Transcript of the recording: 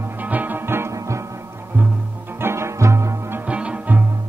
(no speech)